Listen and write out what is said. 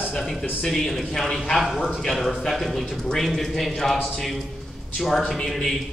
I think the city and the county have worked together effectively to bring good paying jobs to our community.